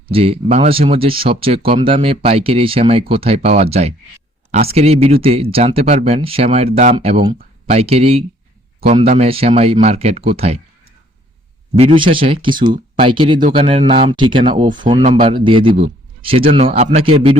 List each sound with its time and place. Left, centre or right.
0.1 s speech: right
11.8 s speech: right